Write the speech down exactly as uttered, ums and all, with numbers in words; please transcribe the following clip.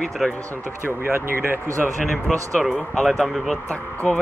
Vítr, takže jsem to chtěl udělat někde v uzavřeném prostoru, ale tam by byl takový.